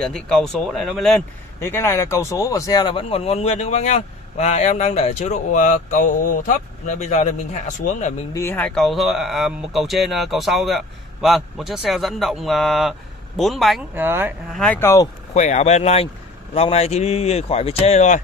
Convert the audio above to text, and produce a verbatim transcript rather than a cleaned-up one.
Hiển thị cầu số này nó mới lên. Thì cái này là cầu số của xe là vẫn còn ngon nguyên đấy các bác nhá. Và em đang để chế độ cầu thấp nên bây giờ thì mình hạ xuống để mình đi hai cầu thôi, à, một cầu trên cầu sau thôi ạ. Vâng, một chiếc xe dẫn động bốn bánh, đấy, hai cầu, khỏe bền lành. Dòng này thì đi khỏi phải chê rồi.